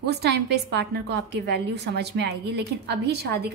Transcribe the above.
उस टाइम पे इस पार्टनर को आपकी वैल्यू समझ में आएगी। लेकिन अभी शादी।